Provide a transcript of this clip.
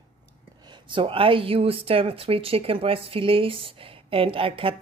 So I used 3 chicken breast fillets and I cut